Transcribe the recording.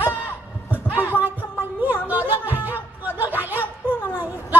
โวยวายทำไมเนี่ย เกิดเรื่องใหญ่แล้ว เกิดเรื่องใหญ่แล้ว เรื่องอะไร